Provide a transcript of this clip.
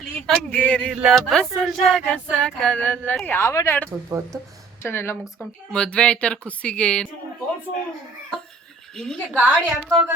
ಹಂಗೇನಿಲ್ಲ, ಬಸ್ಸಲ್ ಜಾಗ ಸಾಕಾಗಲ್ಲ. ಯಾವ ಸ್ವಲ್ಪ ಹೊತ್ತು. ಎಲ್ಲ ಮುಗಿಸ್ಕೊಂಡು ಮದ್ವೆ ಆಯ್ತಾರ ಖುಷಿಗೆ. ಹಿಂಗೆ ಗಾಡಿ ಹಂಗೋಗ.